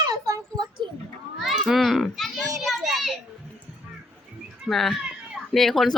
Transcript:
ฟังตัวเก่ง มา นี่คน